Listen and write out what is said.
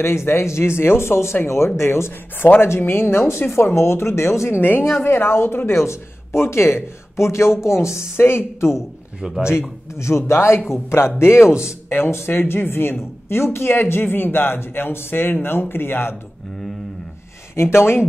3:10 diz: eu sou o Senhor Deus, fora de mim não se formou outro Deus e nem haverá outro Deus. Por quê? Porque o conceito judaico para Deus é um ser divino. E o que é divindade? É um ser não criado. Então, em